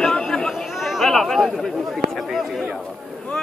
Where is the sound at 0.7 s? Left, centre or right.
Centre.